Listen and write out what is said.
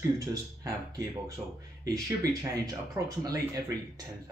Scooters have gearbox oil. It should be changed approximately every 10,000.